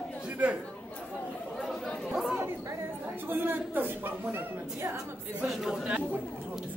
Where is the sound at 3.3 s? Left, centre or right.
Right.